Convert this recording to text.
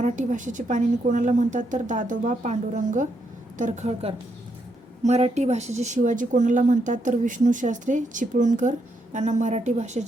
मराठी भाषेचे पाणिनी कोणाला म्हणतात? तर दादोबा पांडुरंग तर्खडकर. मराठी भाषेचे शिवाजी कोणाला म्हणतात? तर विष्णुशास्त्री चिपळूणकर यांना मराठी भाषेचे.